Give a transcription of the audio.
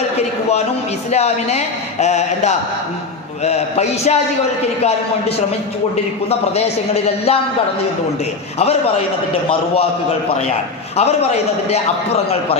വൽക്കരിക്കുവാനും ഇസ്ലാമിനെ പൈശാചികവൽക്കരിക്കാനും വേണ്ടി ശ്രമിച്ചുകൊണ്ടിരിക്കുന്ന പ്രദേശങ്ങളിലെല്ലാം കടന്നു ചെന്നുകൊണ്ട് അവർ പറയുന്നതിന്റെ മറുവാക്കുകൾ പറയാൻ, അവർ പറയുന്നതിന്റെ അപ്പുറങ്ങൾ പറയാൻ.